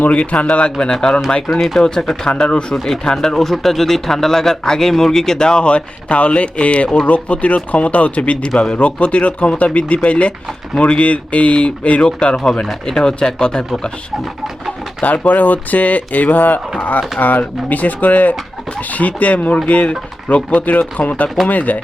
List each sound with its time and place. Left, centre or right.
0.0 s speech: left
2.7 s speech: centre; by 8.4 s left
8.4 s speech: centre
8.7 s speech: left
15.0 s speech: left